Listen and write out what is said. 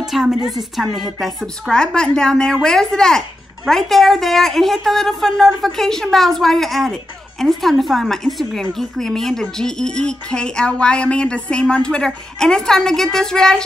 Time it is, it's time to hit that subscribe button down there. Where is it at? Right there, and hit the little fun notification bells while you're at it. And it's time to find my Instagram, Geekly Amanda, Geekly Amanda, same on Twitter. And it's time to get this reaction.